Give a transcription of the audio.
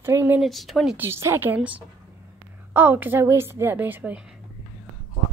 3 minutes, 22 seconds. Oh, because I wasted that basically.